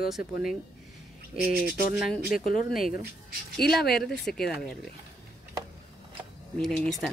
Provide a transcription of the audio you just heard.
Se ponen, tornan de color negro y la verde se queda verde. Miren esta.